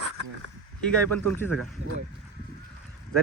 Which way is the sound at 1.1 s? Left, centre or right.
Right.